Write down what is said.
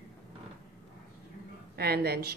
And then